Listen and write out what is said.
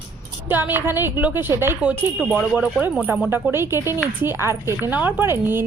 তো আমি এখানে এগুলোকে সেটাই করছি, একটু বড় বড় করে মোটা মোটা করেই কেটে নিচ্ছি। আর কেটে নেওয়ার পরে নিয়ে